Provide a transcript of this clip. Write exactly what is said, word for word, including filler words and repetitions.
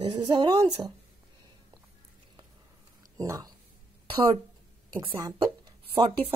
This is our answer. Now, third example, forty-five.